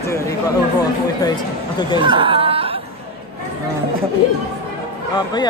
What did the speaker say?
Dirty, but overall I thought we played a good game so far. But yeah.